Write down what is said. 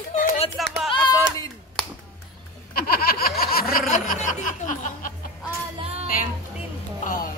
What's up, mga kasolid? Ala. 10. Oh.